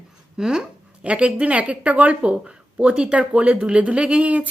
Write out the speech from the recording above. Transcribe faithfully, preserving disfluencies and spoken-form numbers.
হুম, এক একদিন এক একটা গল্প। পতি তার কোলে দুলে দুলে গিয়েছে।